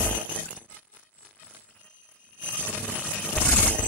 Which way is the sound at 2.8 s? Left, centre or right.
Left.